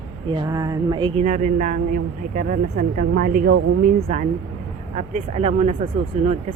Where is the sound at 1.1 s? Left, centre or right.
Right.